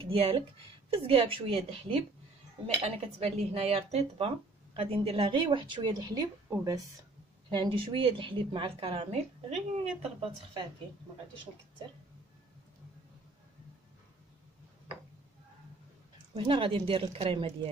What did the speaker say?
ديالك فزقاها بشوية د الحليب، mais أنا كتبان لي هنايا رطيطبه، غادي ندير لها غير واحد شوية د الحليب وبس. هنا عندي شوية د الحليب مع الكراميل، غير طربات خفافين ما غاديش نكثر. وهنا غادي ندير الكريمة ديالي.